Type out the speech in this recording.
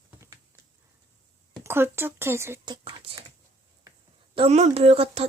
걸쭉해질 때까지. 너무 물 같아.